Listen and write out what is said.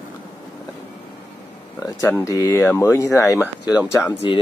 Trần thì mới như thế này mà chưa động chạm gì.